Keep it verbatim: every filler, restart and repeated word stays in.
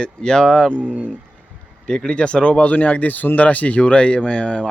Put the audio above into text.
या म, टेकडीच्या सर्व बाजूने अगदी सुंदर अशी हिवराई.